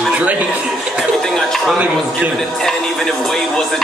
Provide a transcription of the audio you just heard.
Drake. Everything I tried was given a 10, even if Wade was a.